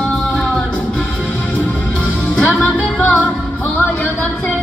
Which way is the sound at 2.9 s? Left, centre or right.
Centre.